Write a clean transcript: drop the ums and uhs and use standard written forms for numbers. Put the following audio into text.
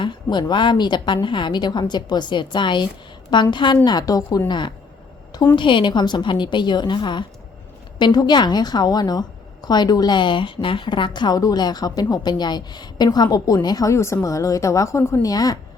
เหมือนว่ามีแต่ปัญหา มีแต่ความเจ็บปวดเสียใจ บางท่านน่ะ ตัวคุณน่ะ ทุ่มเทในความสัมพันธ์นี้ไปเยอะนะคะ เป็นทุกอย่างให้เขาอะเนาะ คอยดูแลนะ รักเขาดูแลเขาเป็นห่วงเป็นใย เป็นความอบอุ่นให้เขาอยู่เสมอเลย แต่ว่าคนคนนี้